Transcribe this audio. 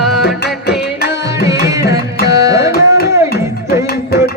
நன்னே நானே நன்னா. இச்சைப்பட்டு.